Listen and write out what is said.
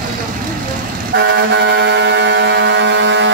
(no speech)